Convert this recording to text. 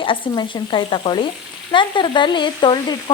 ಹಸಿಮೆಣ್ಸಿನ್ಕಾಯಿ ತಗೊಳ್ಳಿ. ನಂತರದಲ್ಲಿ ತೊಳೆದಿಟ್ಕೊಂಡು.